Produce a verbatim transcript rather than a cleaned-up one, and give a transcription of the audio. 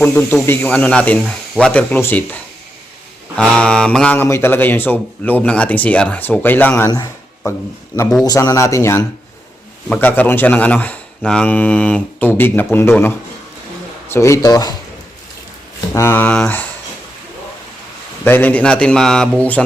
Pundong tubig yung ano natin, water closet. Ah, mangangamoy talaga yun sa loob ng ating C R. So kailangan pag nabuhusan na natin yan, magkakaroon siya ng ano, ng tubig na pundo, no. So ito, ah, dahil hindi natin mabuhusan.